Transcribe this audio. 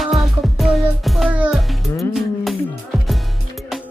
Aku puluh.